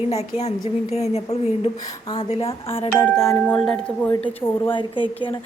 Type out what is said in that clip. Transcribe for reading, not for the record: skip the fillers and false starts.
ഉണ്ടാക്കി 5 മിനിറ്റ് കഴിഞ്ഞപ്പോൾ വീണ്ടും ആദില ആരുടെ അടുത്ത്, അനുമോളുടെ അടുത്ത് പോയിട്ട് ചോറ് വാരി കഴിക്കുകയാണ്.